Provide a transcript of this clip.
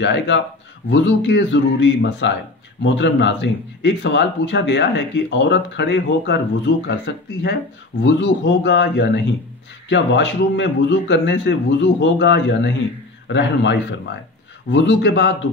जाएगा। वुज़ू के ज़रूरी मसाइल। मोहतरम नाज़रीन, एक सवाल पूछा गया है कि औरत खड़े होकर वुज़ू कर सकती है, वुज़ू होगा या नहीं? क्या वाशरूम में वुज़ू करने से वुज़ू होगा या नहीं? रहनुमाई फरमाएँ। वुज़ू के बाद।